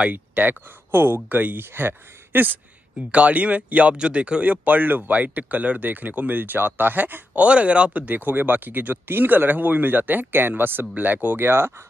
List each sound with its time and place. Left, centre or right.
0.1 s speech: right
3.0 s speech: right
7.4 s speech: right